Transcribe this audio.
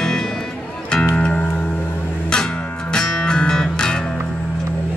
(no speech)